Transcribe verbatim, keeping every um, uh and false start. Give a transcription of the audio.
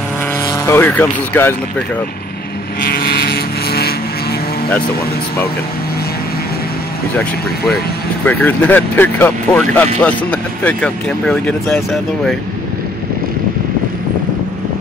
Oh, here comes those guys in the pickup. That's the one that's smoking. He's actually pretty quick. He's quicker than that pickup. Poor God bless him, that pickup can't barely get its ass out of the way.